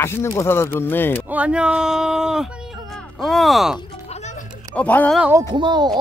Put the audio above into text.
맛있는 거 사다 줬네. 안녕. 바나나? 고마워.